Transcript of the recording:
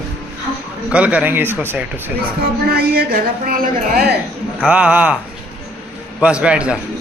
कल करेंगे इसको सेट उससे। इसका अपना ये घर अपना लग रहा है। हाँ हाँ, बस बैठ जा।